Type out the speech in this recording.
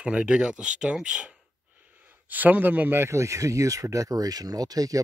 When I dig out the stumps, some of them I'm actually going to use for decoration, and I'll take you up.